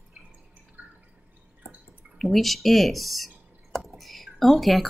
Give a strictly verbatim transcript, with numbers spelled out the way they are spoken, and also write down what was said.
which is, okay, I